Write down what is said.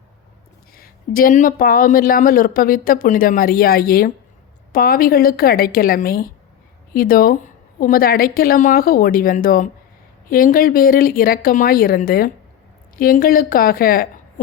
ஜென்ம பாவமில்லாமல் உற்பவித்த புனித மரியாயே, பாவிகளுக்கு அடைக்கலமே, இதோ உமது அடைக்கலமாக ஓடி வந்தோம். எங்கள் பேரில் இரக்கமாயிருந்து எங்களுக்காக.